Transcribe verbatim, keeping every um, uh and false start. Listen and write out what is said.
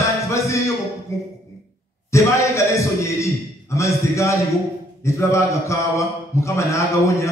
Baziiyo tebayiga lesson eri amazzi tegaaliwo, ne tulaba agakaawa, Mukama n'agawonya.